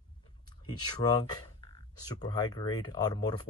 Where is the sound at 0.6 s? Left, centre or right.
Centre.